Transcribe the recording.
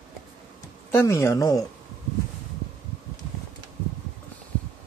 タミヤの。